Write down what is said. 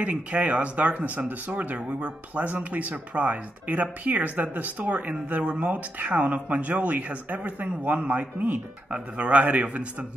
Chaos, darkness and disorder, we were pleasantly surprised. It appears that the store in the remote town of Manzhouli has everything one might need. The variety of instant